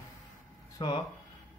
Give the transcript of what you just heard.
So.